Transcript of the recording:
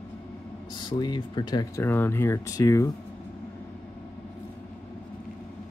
Sleeve protector on here too.